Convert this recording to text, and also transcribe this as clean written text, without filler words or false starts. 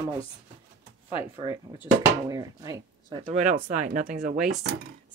Animals fight for it, which is kind of weird, right? So I throw it outside. Nothing's a waste.